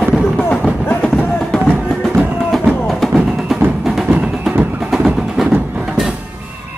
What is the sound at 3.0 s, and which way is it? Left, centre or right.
Music, centre.